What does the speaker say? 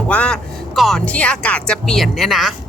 ว่าก่อนที่อากาศจะเปลี่ยนเนี่ยนะ